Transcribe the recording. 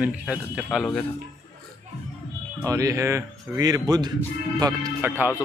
इनकी शायद इंतकाल हो गया था। और ये है वीर बुद्ध भक्त 1800।